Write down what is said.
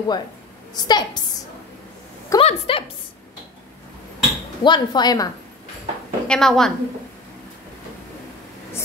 Word. Steps. Come on, steps. One for Emma. Emma, one.